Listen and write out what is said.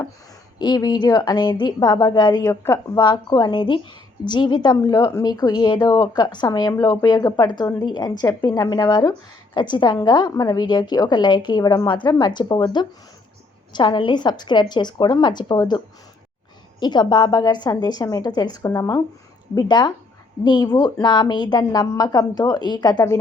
ఈ వీడియో అనేది బాబాగారి యొక్క వాక్కు అనేది జీవితంలో మీకు ఏదో ఒక సమయంలో ఉపయోగపడుతుంది అని చెప్పి నమ్మిన వారు ఖచ్చితంగా మన వీడియోకి ఒక లైక్ ఇవ్వడం మాత్రం మర్చిపోవద్దు. ఛానల్ని సబ్స్క్రైబ్ చేసుకోవడం మర్చిపోవద్దు. ఇక బాబాగారి సందేశం ఏంటో తెలుసుకుందామా. బిడ్డ, నీవు నా మీద నమ్మకంతో ఈ కథ.